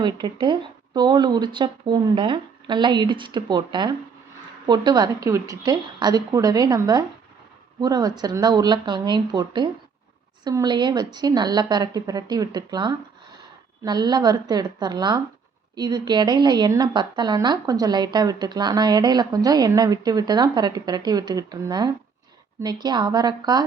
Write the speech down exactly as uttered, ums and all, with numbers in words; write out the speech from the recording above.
விட்டுட்டு தோல் உரித்த பூண்டை நல்லா இடிச்சிட்டு போட்டேன். போட்டு வதக்கி விட்டுட்டு அது கூடவே நம்ம ஊற வச்சுருந்த உருளைக்கிழங்கையும் போட்டு சிம்லேயே வச்சு நல்லா பிரட்டி பிரட்டி விட்டுக்கலாம். நல்லா வறுத்து எடுத்துடலாம். இதுக்கு இடையில எண்ணெய் பத்தலைன்னா கொஞ்சம் லைட்டாக விட்டுக்கலாம். நான் இடையில கொஞ்சம் எண்ணெய் விட்டு விட்டு தான் பிரட்டி பிரட்டி விட்டுக்கிட்டு இருந்தேன். இன்றைக்கி அவரைக்காய்.